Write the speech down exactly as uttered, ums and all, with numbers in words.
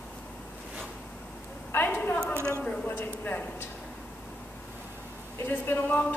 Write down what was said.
I do not remember what it meant. It has been a long